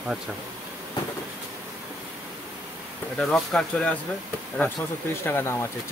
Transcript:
আচ্ছা। এটা রক কার চলে আসবে, এটা 630 টাকা দাম আছে।